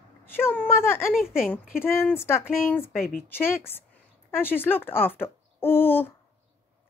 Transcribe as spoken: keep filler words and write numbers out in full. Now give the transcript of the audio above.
She'll mother anything, kittens, ducklings, baby chicks, and she's looked after all.